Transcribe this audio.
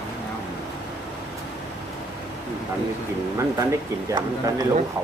ตันได้กิ๋น มันตันได้กิ๋นจ้ะ มันตันได้ลงเขา